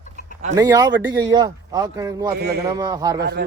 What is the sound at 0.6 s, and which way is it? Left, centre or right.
Speech, centre.